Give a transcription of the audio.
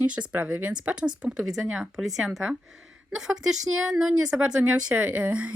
Sprawy, więc patrząc z punktu widzenia policjanta, no faktycznie no nie za bardzo miał się